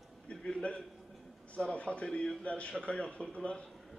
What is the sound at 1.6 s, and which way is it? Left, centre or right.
A man's voice, left.